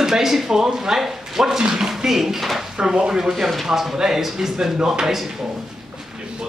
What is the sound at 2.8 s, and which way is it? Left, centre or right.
Speech, centre.